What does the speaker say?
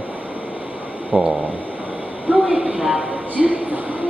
哦。当駅は中越。